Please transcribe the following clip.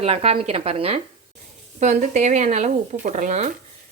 காமிக்கிறேன் பாருங்கள். இப்போ வந்து தேவையான அளவு உப்பு போட்டுடலாம்.